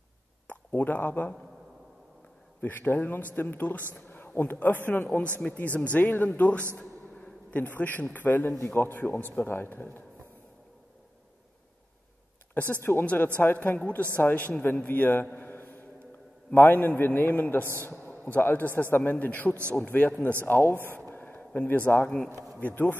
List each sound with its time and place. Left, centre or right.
0.7 s a man's voice: left
2.6 s a man's voice: left
12.9 s speech: left
13.4 s a man's voice: left
20.4 s a man's voice: left
20.9 s a sound: left
21.5 s a man's voice: left